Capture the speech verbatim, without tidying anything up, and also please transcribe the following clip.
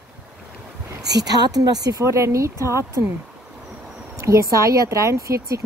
Sie taten, was sie vorher nie taten. Jesaja dreiundvierzig,